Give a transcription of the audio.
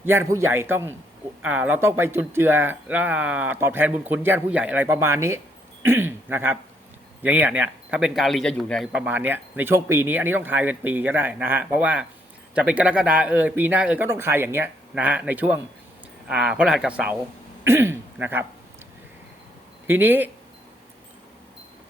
ญาติผู้ใหญ่ต้อง เราต้องไปจุนเจือและ ตอบแทนบุญคุณญาติผู้ใหญ่อะไรประมาณนี้ นะครับ อย่างเงี้ยเนี่ยถ้าเป็นกาลีจะอยู่ในประมาณเนี้ยในช่วงปีนี้อันนี้ต้องทายเป็นปีก็ได้นะฮะเพราะว่าจะเป็นกรกฎาเอยปีหน้าเอยก็ต้องทายอย่างเงี้ยนะฮะในช่วง พฤหัสกับเสาร์ นะครับ ทีนี้